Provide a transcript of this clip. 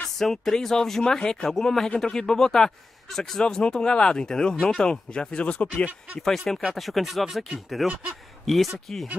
São 3 ovos de marreca. Alguma marreca entrou aqui pra botar. Só que esses ovos não estão galados, entendeu? Não estão. Já fiz a ovoscopia e faz tempo que ela tá chocando esses ovos aqui, entendeu? E esse aqui, não